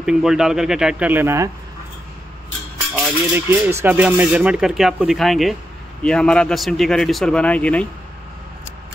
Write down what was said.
Pink bolt डाल करके tight कर लेना है। और ये देखिए, इसका भी हम मेजरमेंट करके आपको दिखाएंगे ये हमारा 10 सेंटी का रेड्यूसर बना है कि नहीं।